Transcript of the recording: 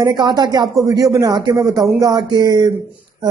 मैंने कहा था कि आपको वीडियो बना के मैं बताऊंगा कि।